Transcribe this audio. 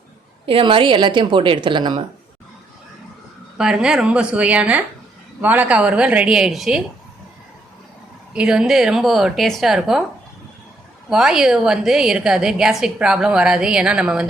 இதை மாதிரி எல்லாத்தையும் போட்டு எடுத்துடலாம் நம்ம. பாருங்கள், ரொம்ப சுவையான வாழைக்காய் வறுவல் ரெடி ஆயிடுச்சு. இது வந்து ரொம்ப டேஸ்ட்டாக இருக்கும். வாயு வந்து இருக்காது, கேஸ்ட்ரிக் ப்ராப்ளம் வராது. ஏன்னா நம்ம வந்து